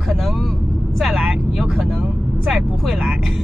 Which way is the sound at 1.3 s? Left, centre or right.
Centre.